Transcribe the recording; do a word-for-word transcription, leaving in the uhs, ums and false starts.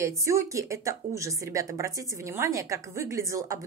Отеки — это ужас. Ребята, обратите внимание, как выглядел